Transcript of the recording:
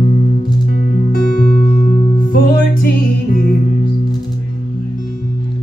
14 years.